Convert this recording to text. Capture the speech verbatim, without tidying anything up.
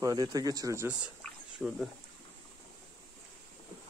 Faaliyete geçireceğiz. Şöyle.